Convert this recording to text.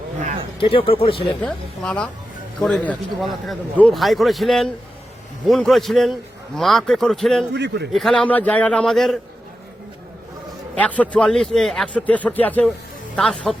কেটে করেছিলেন। ওনারা করে নিয়েছে। দু ভাই করেছিলেন, বোন করেছিলেন, মাকে করেছিলেন। এখানে আমরা জায়গাটা আমাদের 144 163 আছে, তার সত্ত্বেও।